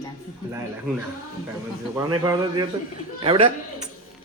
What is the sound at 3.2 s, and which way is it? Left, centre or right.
Speech, centre.